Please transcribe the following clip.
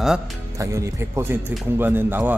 당연히 100% 공간은 나와.